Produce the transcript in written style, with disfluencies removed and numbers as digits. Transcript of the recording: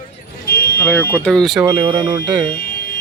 అలాగే కొత్తగా చూసే వాళ్ళు ఎవరైనా ఉంటే.